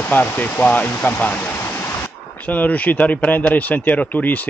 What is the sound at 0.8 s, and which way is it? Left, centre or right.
Waterfall, left.